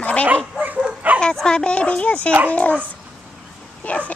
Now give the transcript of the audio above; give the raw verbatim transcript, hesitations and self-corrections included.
My baby. That's my baby. Yes, it is. Yes, it